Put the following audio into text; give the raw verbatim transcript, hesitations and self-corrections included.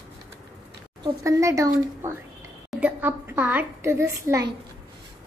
Open the down part, the up part to this line.